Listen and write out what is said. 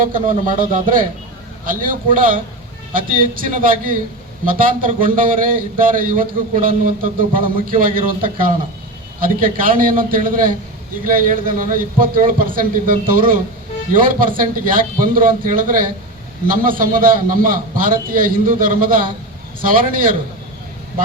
ಅವಲೋಕನವನ್ನು ಮಾಡೋದಾದರೆ ಅಲ್ಲಿಯೂ ಕೂಡ ಅತಿ ಹೆಚ್ಚಿನದಾಗಿ ಮತಾಂತರಗೊಂಡವರೇ ಇದ್ದಾರೆ ಇವತ್ತಿಗೂ ಕೂಡ ಅನ್ನುವಂಥದ್ದು ಬಹಳ ಮುಖ್ಯವಾಗಿರುವಂಥ ಕಾರಣ. ಅದಕ್ಕೆ ಕಾರಣ ಏನು ಅಂತ ಹೇಳಿದ್ರೆ, ಈಗಲೇ ಹೇಳಿದೆ ನಾನು, 27% ಇದ್ದಂಥವರು 7%ಗೆ ಯಾಕೆ ಬಂದರು ಅಂತ ಹೇಳಿದ್ರೆ, ನಮ್ಮ ಸಮುದಾಯ, ನಮ್ಮ ಭಾರತೀಯ ಹಿಂದೂ ಧರ್ಮದ ಸವರ್ಣೀಯರು.